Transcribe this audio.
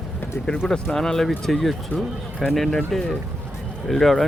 ఇక్కడ కూడా స్నానాలు అవి చెయ్యొచ్చు, కానీ ఏంటంటే వెళ్ళి రావడానికి.